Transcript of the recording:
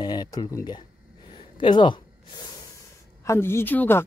붉은 게. 그래서 한 2주